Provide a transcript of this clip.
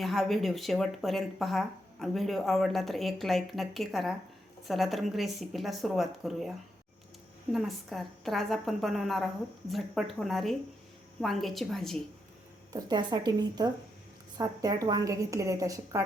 हा व्हिडिओ शेवटपर्यंत पहा. व्हिडिओ आवडला तर एक लाईक नक्की करा. चला तर मग रेसिपीला सुरुवात करूया. नमस्कार, तर आज आपण बनवणार आहोत झटपट होणारी वांग्याची भाजी. तर त्यासाठी मी इथं 7 ते 8 वांगे घेतलेले आहेत, असे काट.